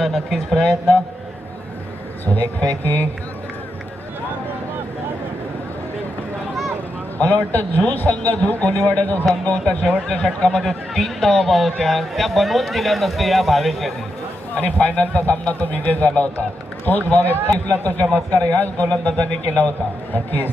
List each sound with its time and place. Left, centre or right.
0.0 s a man's voice: centre
2.2 s a man's voice: left
7.2 s a man's voice: left
10.6 s a man's voice: centre
14.5 s a man's voice: left
20.2 s a man's voice: left